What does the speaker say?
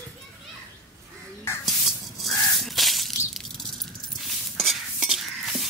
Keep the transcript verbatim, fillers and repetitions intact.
(no speech)